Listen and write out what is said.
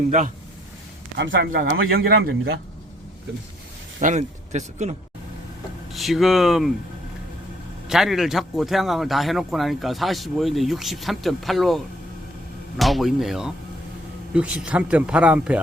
감사합니다. 나머지 연결하면 됩니다. 나는 됐어. 끊어. 지금 자리를 잡고 태양광을 다 해놓고 나니까 45인데 63.8로 나오고 있네요. 63.8A.